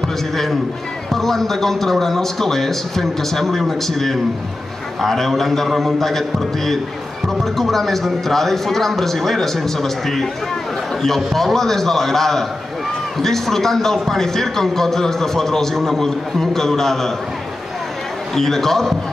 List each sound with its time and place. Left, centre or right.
1.1 s a man's voice: centre
18.3 s a man's voice: centre